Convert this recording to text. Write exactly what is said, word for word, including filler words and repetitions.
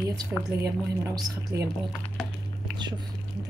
هي تفوض ليا. المهم راه وسخت ليا البوطه. شوف.